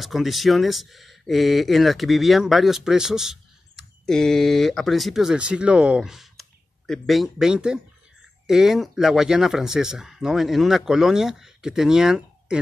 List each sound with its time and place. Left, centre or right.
0.0 s speech: centre